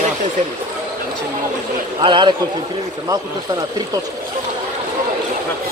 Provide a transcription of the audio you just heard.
Директен сервис. Аре, аре, концентрирай се. Малко ти остана. Три точки.